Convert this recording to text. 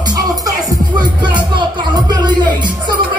I'm a fascist with bad luck, I humiliate.